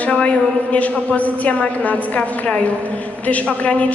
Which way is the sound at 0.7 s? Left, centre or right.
Left.